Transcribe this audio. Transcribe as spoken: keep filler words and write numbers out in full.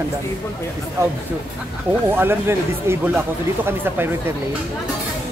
Disabled pa yan. Oh, so, oo, alam nila, disabled ako. So dito kami sa Priority Lane.